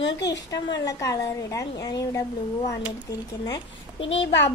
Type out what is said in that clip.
നിങ്ങൾക്ക് ഇഷ്ടമുള്ള കളർ ഇടാം. ഞാനിവിടെ ബ്ലൂ ആണ് എടുത്തിരിക്കുന്നത്. പിന്നെ ഈ